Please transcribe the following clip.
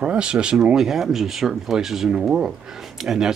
Process, and it only happens in certain places in the world. And that's